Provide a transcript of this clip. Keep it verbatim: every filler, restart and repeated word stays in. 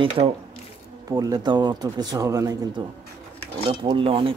তো পড়লে তাও অত কিছু হবে না, কিন্তু ওটা পড়লে অনেক।